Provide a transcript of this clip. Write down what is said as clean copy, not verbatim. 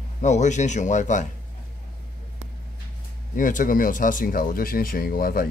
那我会先选 WiFi， 因为这个没有插 SIM 卡，我就先选一个 WiFi。